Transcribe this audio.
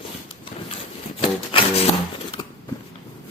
โอเค